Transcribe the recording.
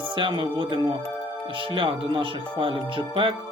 Ми вводимо шлях до наших файлів JPEG.